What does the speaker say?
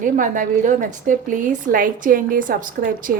మరి నా వీడియో నచ్చితే ప్లీజ్ లైక్ చేయండి, సబ్స్క్రైబ్ చేయండి.